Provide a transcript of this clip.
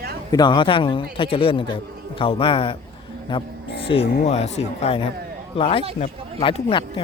พี่น้องเขาทั้งไทยเจริญนี่ก็เข้ามานะครับซื้องัวซื้อควายนะครับ หลายนะครับหลายทุกนัดนะครับ